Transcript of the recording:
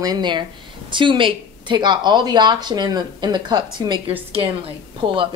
In there to take out all the oxygen in the cup to make your skin like pull up.